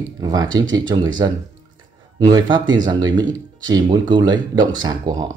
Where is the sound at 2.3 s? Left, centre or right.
Centre.